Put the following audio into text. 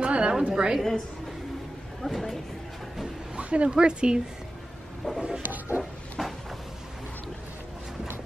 Oh, that one's bright. What's nice? Look at the horsies.